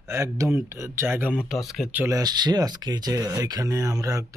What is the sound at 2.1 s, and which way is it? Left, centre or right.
Speech, right.